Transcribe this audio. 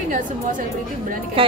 Nggak semua selebriti berani kayak.